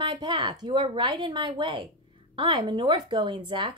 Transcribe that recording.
My path. You are right in my way. I'm a north-going, Zack.